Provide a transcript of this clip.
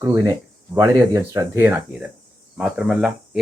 ക്രൂവിനെ വളരെയധികം ശ്രദ്ധേയനാക്കിയത്. മാത്രമല്ല,